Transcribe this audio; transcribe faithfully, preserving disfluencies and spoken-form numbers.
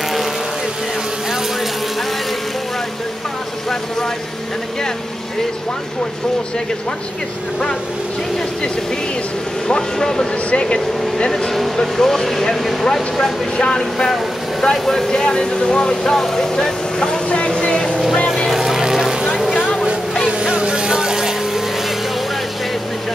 Now, our leader at eighteen four oh two, fastest lap of the race, and the gap is one point four seconds. Once she gets to the front, she just disappears. Lockie Robbins is second. Then it's Lagorski having a great scrap with Shani Farrell as they work down into the Wiley Tiles pit turn. Contact there, round the outside comes Nate Garwood. He comes from nowhere. The Echo Auto Spares machine.